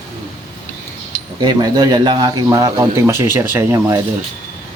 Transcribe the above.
Okay mga idol, yan lang aking mga kaunting masishare sa inyo mga idol.